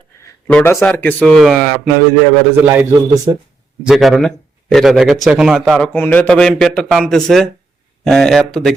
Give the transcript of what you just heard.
Load আছে। আর কিছু আপনার এই যে এভারেজে লাইট জ্বলতেছে, যে কারণে এটা দেখাচ্ছে। এখন হয়তো আরো কম নেবে, তবে এম্পিয়ারটা টানতেছে এত।